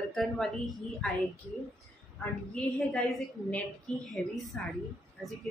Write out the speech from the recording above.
Zircon वाली ही आएगी। And ये है गाइज एक नेट की heavy sari. As you can.